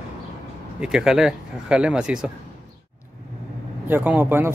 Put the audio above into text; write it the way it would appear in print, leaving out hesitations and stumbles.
Y que jale, jale macizo. Ya como pueden